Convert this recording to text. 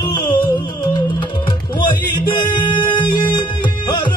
Vaidehi.